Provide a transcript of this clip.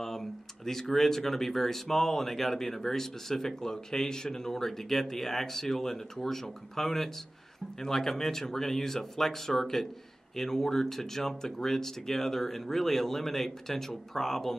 These grids are going to be very small, and they got to be in a very specific location in order to get the axial and the torsional components. And like I mentioned, we're going to use a flex circuit in order to jump the grids together and really eliminate potential problems.